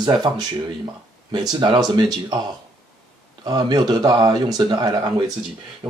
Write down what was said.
是在放血而已嘛。每次来到神面前，没有得到啊，用神的爱来安慰自己，用。